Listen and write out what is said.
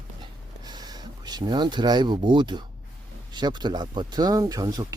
보시면 드라이브 모드, shift lock 버튼, 변속기.